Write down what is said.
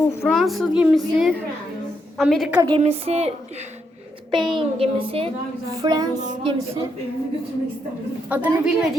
Fransız gemisi, Amerika gemisi, Spain gemisi, Frans gemisi. Adını bilmediğim.